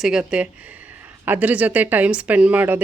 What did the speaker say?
ಸಿಗತ್ತೆ. ಅದ್ರ ಜೊತೆ ಟೈಮ್ ಸ್ಪೆಂಡ್ ಮಾಡೋದೇ.